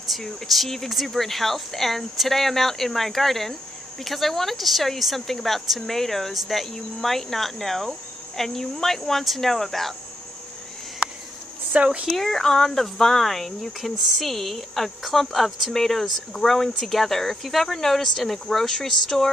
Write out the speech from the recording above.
To Achieve Exuberant Health, and today I'm out in my garden because I wanted to show you something about tomatoes that you might not know and you might want to know about. So here on the vine you can see a clump of tomatoes growing together. If you've ever noticed in the grocery store,